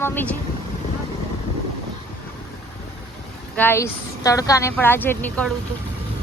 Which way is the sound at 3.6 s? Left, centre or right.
Centre.